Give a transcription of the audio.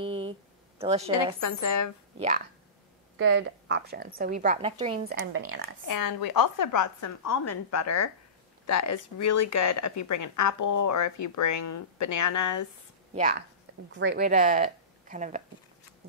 Delicious. Inexpensive. Yeah. Good option. So we brought nectarines and bananas. And we also brought some almond butter that is really good if you bring an apple or if you bring bananas. Yeah. Great way to kind of